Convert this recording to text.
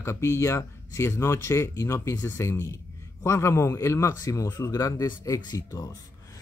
Capilla, Si es noche y No pienses en mí. Juan Ramón, el máximo, sus grandes éxitos.